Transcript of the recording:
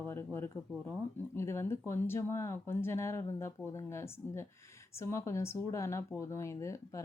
வறுக்க போகிறோம். இது வந்து கொஞ்ச நேரம் இருந்தால் போதுங்க. சும்மா கொஞ்சம் சூடானா போதும். இது.